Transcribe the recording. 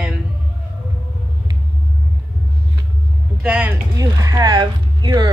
And then you have your